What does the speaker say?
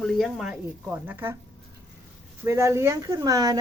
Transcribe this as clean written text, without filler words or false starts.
เลี้ยงมาอีกก่อนนะคะ เวลาเลี้ยงขึ้นมานะ